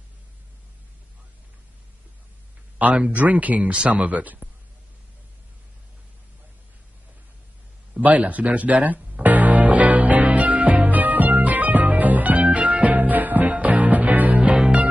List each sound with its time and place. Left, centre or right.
2.8 s speech: right
8.0 s speech: right
9.1 s music: right